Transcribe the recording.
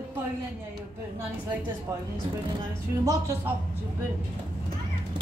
Boiling, yeah, you'll burn. Nanny's lighters boiling, it's burning Nanny's. You watch us off, you'll burn.